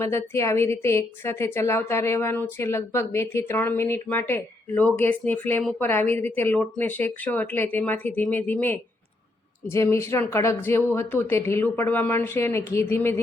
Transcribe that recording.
મદદથી આવી રીતે એકસાથે ચલાવતા રહેવાનું છે. લગભગ 2થી 3 મિનિટ માટે લો ગેસની ફ્લેમ ઉપર આવી રીતે લોટને શેકશો એટલે તેમાંથી ધીમે ધીમે જે મિશ્રણ કડક જેવું હતું તે ઢીલું પડવા માંડશે અને ઘી ધીમે ધીમે.